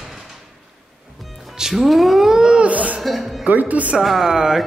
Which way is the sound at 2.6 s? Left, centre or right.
Right.